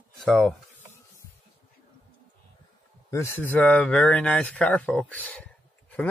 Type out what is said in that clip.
So this is a very nice car, folks.